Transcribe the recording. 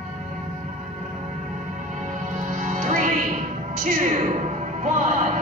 3, 2, 1.